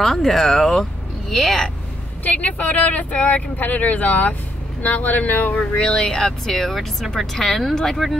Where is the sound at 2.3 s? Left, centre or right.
Left.